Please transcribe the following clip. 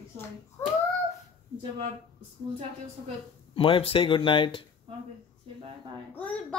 Sorry. जब आप school जाते हो उस वक्त। Mohib, say good night. Okay, say bye bye. Goodbye.